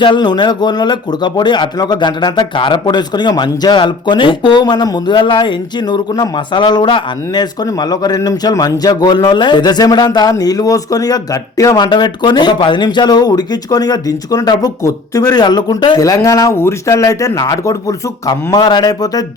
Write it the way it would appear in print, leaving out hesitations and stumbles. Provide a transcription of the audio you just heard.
నూనె గోలినోళ్ళ కుడక పొడి, అట్లా ఒక గంటడంతా కారపొడి వేసుకొని ఇక మంచిగా కలుపుకొని ఉప్పు మనం ముందుగా ఎంచి నూరుకున్న మసాలాలు కూడా అన్ని వేసుకొని మళ్ళీ ఒక 2 నిమిషాలు మంచిగా గోలినోళ్ళే పెద్ద సెమడంతా నీళ్లు పోసుకొని ఇక గట్టిగా మంట పెట్టుకొని ఒక 10 నిమిషాలు ఉడికించుకొని ఇక దించుకునేటప్పుడు కొత్తిమీర చల్లుకుంటే తెలంగాణ ఊరి స్టైల్ అయితే నాటుకోడి పులుసు కమ్మగా రెడీ అయిపోతే.